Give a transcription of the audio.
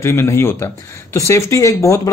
में नहीं होता। तो सेफ्टी एक बहुत बड़ा।